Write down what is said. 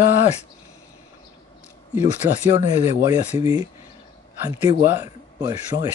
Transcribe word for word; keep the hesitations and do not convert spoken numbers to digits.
Ilustraciones de Guardia Civil antiguas pues son.